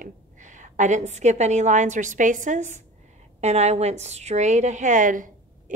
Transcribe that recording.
I didn't skip any lines or spaces, and I went straight ahead.